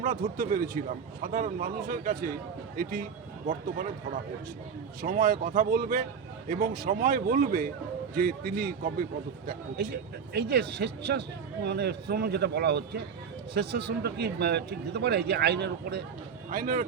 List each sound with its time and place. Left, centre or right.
0.0 s speech: right
5.0 s a man's voice: right
16.5 s speech: right